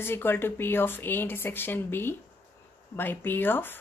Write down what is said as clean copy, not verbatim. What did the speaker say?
Is equal to P of A intersection B by P of